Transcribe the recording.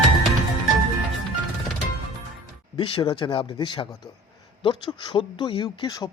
বিশ্ব রচনায় আপনাদের স্বাগত। দর্শক, সদ্য ইউকে সফর।